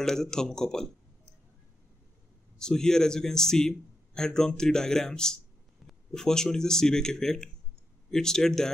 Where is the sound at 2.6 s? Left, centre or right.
Centre.